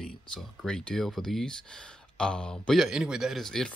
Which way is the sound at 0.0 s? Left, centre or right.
Centre.